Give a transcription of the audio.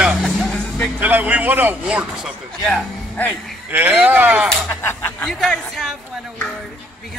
This is big They're like, we won an award or something. Yeah. Hey. Yeah. You guys have one award because.